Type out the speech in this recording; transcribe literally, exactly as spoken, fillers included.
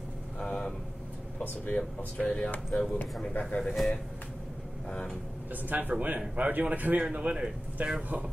Um, possibly Australia, though we'll be coming back over here. Um, Just in time for winter. Why would you want to come here in the winter? It's terrible.